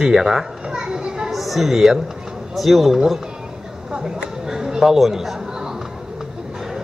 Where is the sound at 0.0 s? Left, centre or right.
Centre.